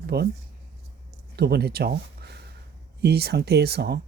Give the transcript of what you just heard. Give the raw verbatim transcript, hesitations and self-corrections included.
번, 두 번 했죠. 이 상태에서.